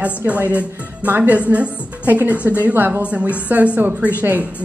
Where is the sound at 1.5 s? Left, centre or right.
Right.